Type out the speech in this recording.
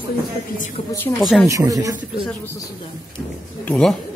Что-нибудь попить? Капучино, чай, Пока ничего не хочу. Можете присаживаться сюда. Туда?